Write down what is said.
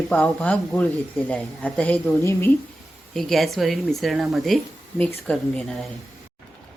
पावभाग गूळ घेतलेला आहे. आता हे दोन्ही मी हे गॅसवरील मिश्रणामध्ये मिक्स करून घेणार आहे.